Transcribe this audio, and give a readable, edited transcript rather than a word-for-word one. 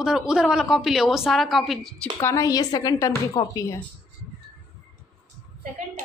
उधर उधर वाला कॉपी ले, वो सारा कॉपी चिपकाना है। ये सेकंड टर्म की कॉपी है। सेकंड।